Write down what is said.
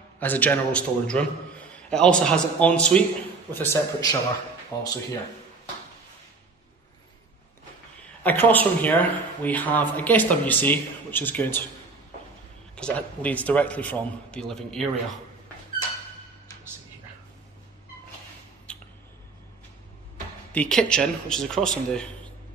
As a general storage room. It also has an ensuite with a separate shower also here. Across from here, we have a guest WC, which is good because it leads directly from the living area. Let's see here. The kitchen, which is across from the